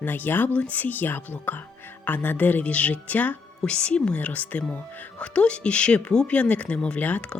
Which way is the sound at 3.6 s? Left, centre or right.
Centre.